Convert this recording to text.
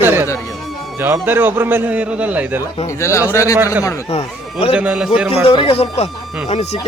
ಜವಾಬ್ದಾರಿ ಒಬ್ಬರ ಮೇಲೆ ಇರುವುದಲ್ಲ ಇದೆಲ್ಲ. ಇದೆಲ್ಲ ಅವರಾಗೆ ಮಾಡ್ಬೇಕು. ಊರ್ ಜನ ಎಲ್ಲ ಸೇರಿ. ಗೊತ್ತಿಲ್ಲದವರಿಗೆ ಸ್ವಲ್ಪ ಅನಿಸಿಕೆ.